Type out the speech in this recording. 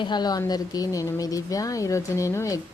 Hello అందరికీ, నేను మీ దివ్య. ఈరోజు నేను ఎగ్